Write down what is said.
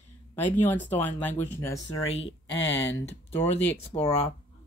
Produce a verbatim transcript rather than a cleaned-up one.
Baby Einstein Language Nursery and Dora the Explorer.